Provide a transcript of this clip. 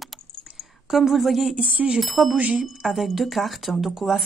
Comme vous le voyez ici, j'ai trois bougies avec deux cartes. Donc, on va